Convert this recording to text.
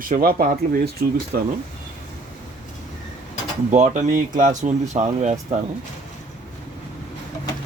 శివ పాటలు వేసి చూపిస్తాను. బాటనీ క్లాస్ ఉంది, సాంగ్ వేస్తాను.